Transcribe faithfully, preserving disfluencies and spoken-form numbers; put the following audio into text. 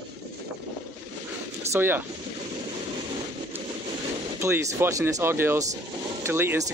So yeah. Please, watching this, all girls, delete Instagram.